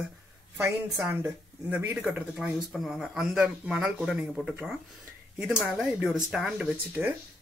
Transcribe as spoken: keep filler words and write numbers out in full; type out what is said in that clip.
Fine sand, இந்த வீடு கட்டுறதுக்கெலாம் use பண்ணுவாங்க, அந்த மணல் கூட நீங்கள் போட்டுக்கலாம். இது மேலே இப்படி ஒரு ஸ்டாண்டு வச்சுட்டு.